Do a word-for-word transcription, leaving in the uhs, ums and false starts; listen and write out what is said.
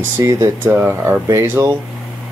See that uh, our basil.